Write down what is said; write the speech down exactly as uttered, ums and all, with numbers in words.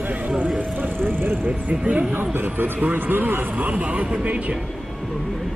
Career plus great benefits, including health benefits for as little as one dollar per paycheck.